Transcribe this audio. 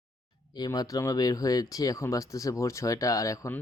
এইমাত্র আমরা বের হয়েছি, এখন বাজতেছে ভোর 6টা। আর এখন